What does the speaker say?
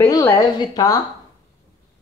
Bem leve, tá?